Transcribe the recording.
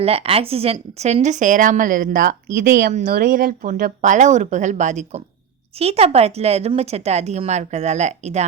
Oxygen சென்று சேராமல் இருந்தால் இதயம், நுரையீரல் போன்ற பல உறுப்புகள் பாதிக்கும். சீத்தாப்பழத்தில் இரும்புச்சத்து அதிகமாக இருக்கிறதால இது